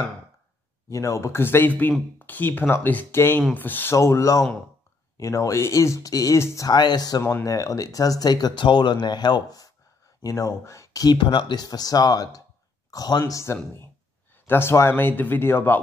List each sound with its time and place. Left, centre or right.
0.8 s speech: left
3.9 s speech: left
6.7 s speech: left
7.4 s speech: left
10.2 s speech: left
11.1 s speech: left
13.2 s speech: left